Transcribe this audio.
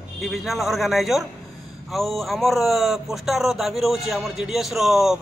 Divisional organiser. ଆଉ ଆମର ପୋଷ୍ଟାରର ଦାବି ରହୁଛି, ଆମର GDSର।